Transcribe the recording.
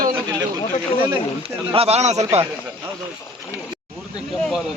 ಅಣ್ಣ, ಬಾರಣ ಸ್ವಲ್ಪ.